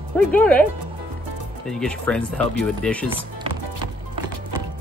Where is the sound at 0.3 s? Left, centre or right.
Centre.